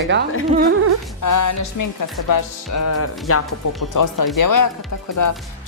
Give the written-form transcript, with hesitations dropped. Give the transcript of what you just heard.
Ne šminka se baš jako poput ostalih djevojaka, tako da.